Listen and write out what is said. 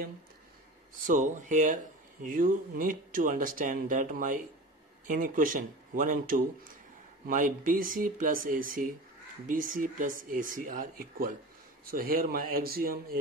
So here you need to understand that my in equation 1 and 2, my BC plus AC, BC plus AC are equal. So here my axiom.